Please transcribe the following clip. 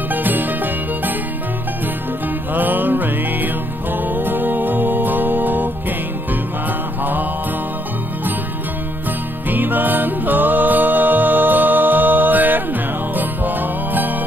A ray of hope came to my heart, even though we're now apart.